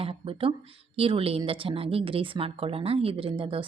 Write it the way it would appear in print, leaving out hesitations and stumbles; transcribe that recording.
ಹಾಕ್ಬಿಟ್ಟು ಈರುಳ್ಳಿಯಿಂದ ಚೆನ್ನಾಗಿ ಗ್ರೀಸ್ ಮಾಡ್ಕೊಳ್ಳೋಣ. ಇದರಿಂದ ದೋಸೆ.